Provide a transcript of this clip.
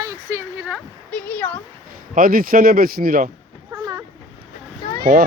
Yükseğin Hira. Biliyorum. Hadi sen ebesin Hira. Tamam. Ha.